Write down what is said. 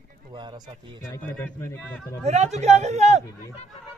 वो आ रहा साथी ये स्ट्राइक में बैट्समैन एक मरतबा राजू क्या कर रहा है? के लिए।